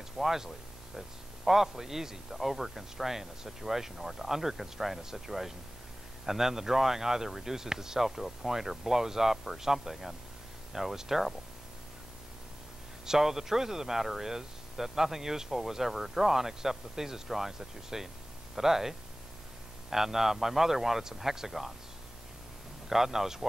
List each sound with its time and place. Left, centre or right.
0.2 s a man's voice: centre
13.0 s a man's voice: centre
22.8 s a man's voice: centre